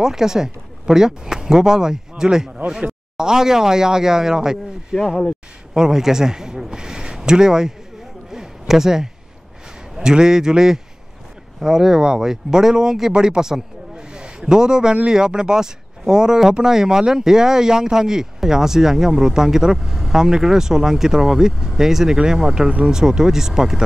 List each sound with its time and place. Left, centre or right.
0.0 s a man's voice: centre
8.3 s a sound: centre
9.9 s speech: centre